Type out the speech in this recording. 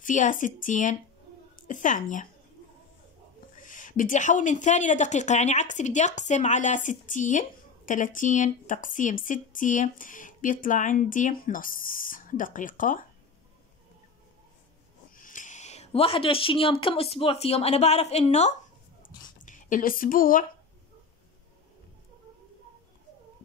فيها 60 ثانية. بدي أحول من ثانية لدقيقة، يعني عكسي، بدي أقسم على 60، 30 تقسيم 60 بيطلع عندي نص دقيقة. 21 يوم كم أسبوع في يوم؟ أنا بعرف إنه الأسبوع.